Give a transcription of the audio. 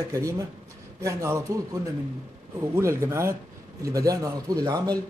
كريمة. إحنا على طول كنا من أولى الجامعات اللي بدأنا على طول العمل.